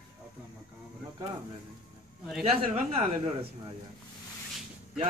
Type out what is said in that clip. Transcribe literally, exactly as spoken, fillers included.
अपना मकाम मकाम है। यासर वंगा वाले डोड़ा सुना यार।